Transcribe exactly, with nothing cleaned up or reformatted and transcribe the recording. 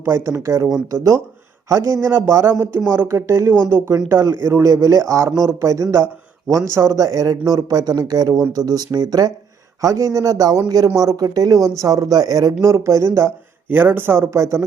ರೂಪಾಯಿ ತನಕ ಇರುವಂಥದ್ದು. ಹಾಗೆ ಇಂದಿನ ಬಾರಾಮತಿ ಮಾರುಕಟ್ಟೆಯಲ್ಲಿ ಒಂದು ಕ್ವಿಂಟಾಲ್ ಈರುಳ್ಳಿಯ ಬೆಲೆ ಆರುನೂರು ರೂಪಾಯಿದಿಂದ ಒಂದು ಸಾವಿರದ ಎರಡು ನೂರು ರೂಪಾಯಿ ತನಕ ಇರುವಂಥದ್ದು ಸ್ನೇಹಿತರೆ. ಹಾಗೆ ಇಂದಿನ ದಾವಣಗೆರೆ ಮಾರುಕಟ್ಟೆಯಲ್ಲಿ ಒಂದು ಸಾವಿರದ ಎರಡು ನೂರು ರೂಪಾಯಿದಿಂದ ಎರಡು ಸಾವಿರ ರೂಪಾಯಿ ತನಕ.